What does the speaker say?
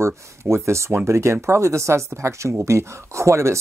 With this one, but again, probably the size of the packaging will be quite a bit